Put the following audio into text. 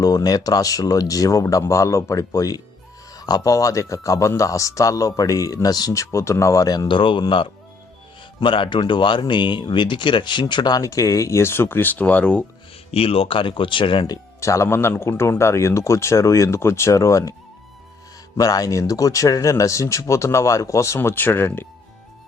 నేత్రాశల్లో, జీవపు డంబాల్లో పడిపోయి అపవాది యొక్క కబంధ హస్తాల్లో పడి నశించిపోతున్న వారు ఎందరో ఉన్నారు. మరి అటువంటి వారిని వెదికి రక్షించడానికే యేసుక్రీస్తు వారు ఈ లోకానికి వచ్చాడండి. చాలామంది అనుకుంటూ ఉంటారు, ఎందుకు వచ్చారు, ఎందుకు వచ్చారు అని. మరి ఆయన ఎందుకు వచ్చాడంటే నశించిపోతున్న వారి కోసం వచ్చాడండి.